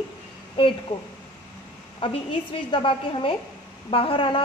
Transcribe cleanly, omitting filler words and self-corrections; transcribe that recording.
8 को। अभी ई स्विच दबा के हमें बाहर आना।